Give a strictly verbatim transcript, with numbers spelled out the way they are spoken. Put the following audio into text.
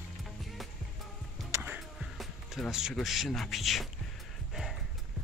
Teraz czegoś się napić.